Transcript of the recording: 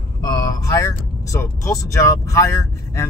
Hire. So post a job, hire, and